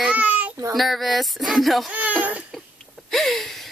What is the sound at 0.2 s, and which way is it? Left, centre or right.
Baby cry, right.